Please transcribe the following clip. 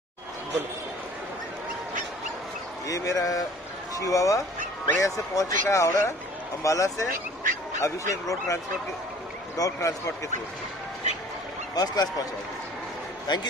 बोलो। ये मेरा शिवावा बढ़िया से पहुंच चुका है हावड़ा अम्बाला से अभिषेक road transport के डॉग ट्रांसपोर्ट के through first class पहुंचा है। Thank you.